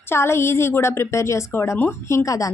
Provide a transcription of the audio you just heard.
చాలా ఈజీ కూడా ప్రిపేర్ చేసుకోవడము. ఇంకా.